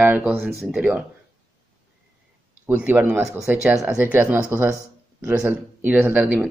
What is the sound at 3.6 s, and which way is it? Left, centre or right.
Speech, centre.